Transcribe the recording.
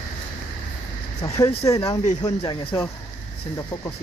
자, 혈세 낭비 현장에서 진도 포커스.